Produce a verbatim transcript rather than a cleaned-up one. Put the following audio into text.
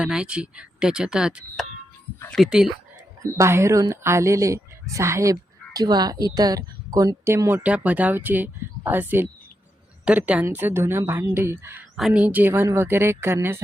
बनायची. त्याच्यातच तेथील बाहेरून आलेले साहेब किंवा इतर कोणते मोठ्या पदावरचे असेल तर त्यांचं धुणं भांडी आणि जेवण वगैरे करण्यासाठी.